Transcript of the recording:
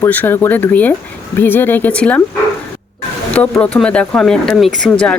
পরিষ্কার করে ধুয়ে ভিজিয়ে রেখেছিলাম। তো প্রথমে দেখো আমি একটা মিক্সিং জার।